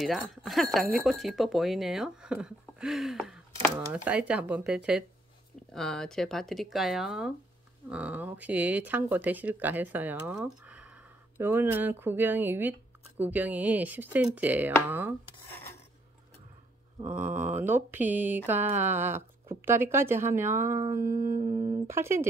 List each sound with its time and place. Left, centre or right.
0.0 s speech: centre
17.2 s speech: right
17.6 s speech: centre